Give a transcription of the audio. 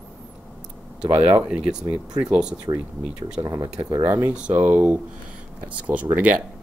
Divide it out and you get something pretty close to 3 meters. I don't have my calculator on me, so that's as close as we're going to get.